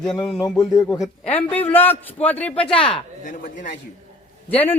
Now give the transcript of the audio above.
ચેનલનું નામ બોલ દે એક વખત. MP vlogs 3550. જેનું બદલી નાખ્યું. જેનું.